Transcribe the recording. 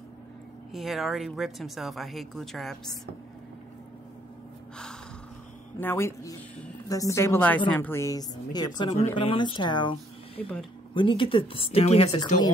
He had already ripped himself. I hate glue traps. Now let's stabilize him, please. Here, put him on his towel. Hey, bud. When you get the stickiness, we have to clean.